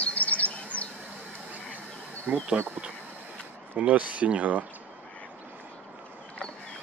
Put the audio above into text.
Вот так вот. У нас синьга.